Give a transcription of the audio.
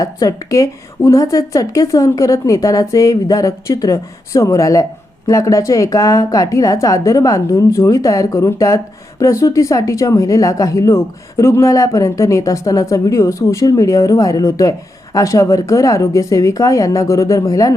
चटके, उन्हाचे चटके सहन करत नेतानाचे विदारक चित्र समोर आलंय. लाकडाच्या एका काठीला चादर बांधून झोळी तयार करून त्यात प्रसूतीसाठीच्या महिलेला काही लोक रुग्णालयापर्यंत नेत असतानाचा व्हिडिओ सोशल मीडियावर व्हायरल होतोय. आशा वर्कर, आरोग्य सेविका यांना गरोदर महिलांना.